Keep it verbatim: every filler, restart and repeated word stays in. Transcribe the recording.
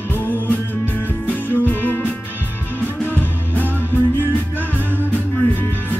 Morning, that's for sure. I bring you diamond rings.